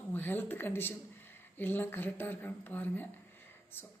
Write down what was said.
உங்கள் health condition எல்லாம் கரெக்டாக இருக்கான்னு பாருங்கள். ஸோ.